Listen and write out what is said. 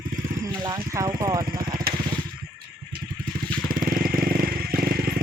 ล้างเท้าก่อนนะคะ